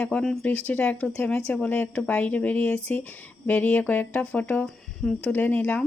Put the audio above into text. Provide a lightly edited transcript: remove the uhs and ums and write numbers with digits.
এখন বৃষ্টিটা একটু থেমেছে বলে একটু বাইরে বেরিয়েছি, বেরিয়ে কয়েকটা ফটো তুলে নিলাম।